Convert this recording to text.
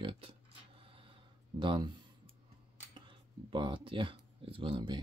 Get done, but yeah, it's gonna be.